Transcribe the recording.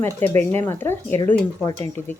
ಮತ್ತು ಬೆಣ್ಣೆ ಮಾತ್ರ ಎರಡೂ ಇಂಪಾರ್ಟೆಂಟ್ ಇದಕ್ಕೆ.